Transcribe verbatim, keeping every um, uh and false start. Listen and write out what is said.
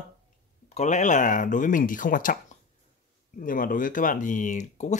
Có lẽ là đối với mình thì không quan trọng, nhưng mà đối với các bạn thì cũng có.